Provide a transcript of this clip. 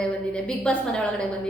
ಬಂದಿದೆ, big boss ಮನೆ ಒಳಗಡೆ ಬಂದಿದೆ.